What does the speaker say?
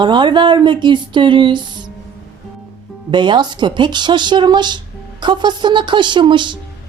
Zarar vermek isteriz. Beyaz köpek şaşırmış, kafasını kaşımış.